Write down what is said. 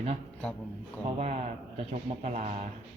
เนาะ ครับผม เพราะว่าจะชกมกรา